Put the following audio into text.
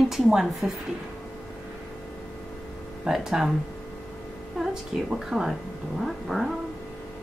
21.50. But yeah, that's cute. What color? Black, brown?